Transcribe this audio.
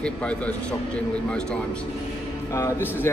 Keep both those in stock generally most times. This is